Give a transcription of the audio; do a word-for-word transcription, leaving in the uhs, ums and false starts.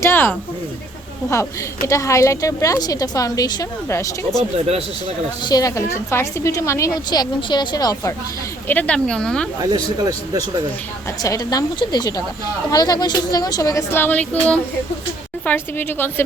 এটা ওয়াও, এটা highlighter brush, এটা ফাউন্ডেশন ব্রাশ, ঠিক আছে? অভাব নাই, ব্রাশের সেরা কালেকশন। সেরা কালেকশন। ফার্সি বিউটি মানেই হচ্ছে একদম সেরা সেরা অফার। এটার দাম কেমন মামা? আইল্যাশের কালেকশন দেড়শো টাকা। আচ্ছা, এটার দাম হচ্ছে দেড়শো টাকা। তো ভালো থাকবেন, সুস্থ থাকবেন সবাইকে, আসসালামু আলাইকুম। ফার্সি বিউটি কনসেপ্ট।